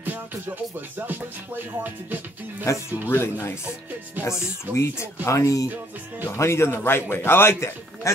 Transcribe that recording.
That's really nice. That's sweet honey. The honey done the right way. I like that.